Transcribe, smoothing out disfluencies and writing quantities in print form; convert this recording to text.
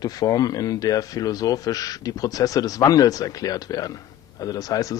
Form, in der philosophisch die Prozesse des Wandels erklärt werden. Also das heißt, es